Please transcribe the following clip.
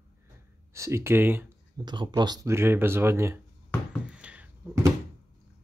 Z IKEA do toho plastu drží bezvadně.